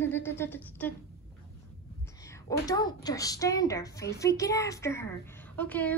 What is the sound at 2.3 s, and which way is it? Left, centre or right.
A woman's voice, centre.